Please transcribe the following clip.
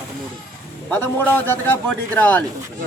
13వ జతగా పోటీకి రావాలి.